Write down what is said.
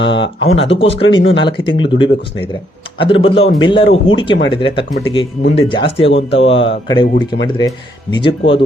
ಅವನು ಅದಕ್ಕೋಸ್ಕರ ಇನ್ನೂ 4-5 ತಿಂಗಳು ದುಡಿಬೇಕು ಸ್ನೇಹಿತರೆ. ಅದ್ರ ಬದಲು ಅವ್ನು ಎಲ್ಲರೂ ಹೂಡಿಕೆ ಮಾಡಿದರೆ, ತಕ್ಕ ಮಟ್ಟಿಗೆ ಮುಂದೆ ಜಾಸ್ತಿ ಆಗುವಂಥ ಕಡೆ ಹೂಡಿಕೆ ಮಾಡಿದರೆ ನಿಜಕ್ಕೂ ಅದು.